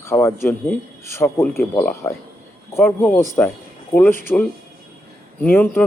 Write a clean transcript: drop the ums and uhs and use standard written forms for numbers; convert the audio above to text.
খাওয়ার জন্যে সকলকে বলা হয়। গর্ভাবস্থায় কোলেস্ট্রল নিয়ন্ত্রণ।